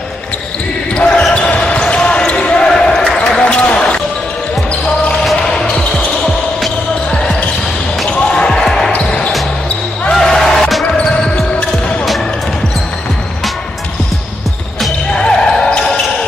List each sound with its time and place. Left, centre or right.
0.9 s basketball bounce: left
5.3 s basketball bounce: centre
8.1 s basketball bounce: centre
8.9 s basketball bounce: left
10.1 s music: centre
15.1 s basketball bounce: left